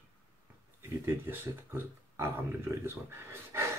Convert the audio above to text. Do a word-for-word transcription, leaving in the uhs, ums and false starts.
If you did, you're sick, because I haven't enjoyed this one.